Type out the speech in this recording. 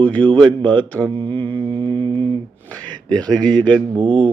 ഒരുവൻ മാത്രം. ദേഹഗീകൻ.